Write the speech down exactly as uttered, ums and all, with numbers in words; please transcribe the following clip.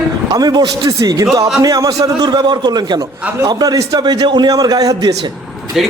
আমি বসতেছি, কিন্তু আপনি আমার সাথে দুর্ব্যবহার করলেন কেন? আপনার স্টাফ এই যে উনি আমার গায়ে হাত দিয়েছে।